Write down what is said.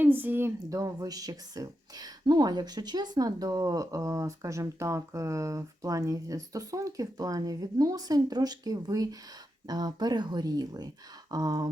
Претензії до вищих сил. Ну, а якщо чесно, то, скажімо так, в плані стосунків, в плані відносин трошки ви перегоріли.